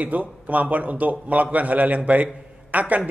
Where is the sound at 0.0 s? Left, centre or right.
Right.